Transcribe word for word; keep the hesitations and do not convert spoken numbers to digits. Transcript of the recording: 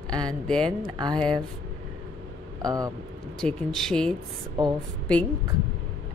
And then I have um, taken shades of pink.